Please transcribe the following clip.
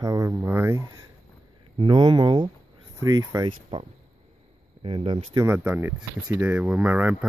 Power my normal three-phase pump, and I'm still not done yet. As you can see there where my ram